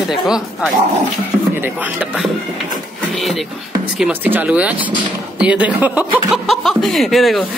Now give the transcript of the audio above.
ये देखो आगे, ये देखो डब्बा, ये देखो इसकी मस्ती चालू है आज। ये देखो ये देखो।